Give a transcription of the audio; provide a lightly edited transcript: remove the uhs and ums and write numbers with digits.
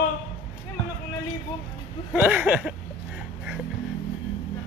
May man ako nalibog.